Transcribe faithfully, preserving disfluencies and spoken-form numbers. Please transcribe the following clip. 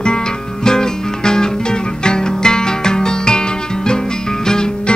(no speech)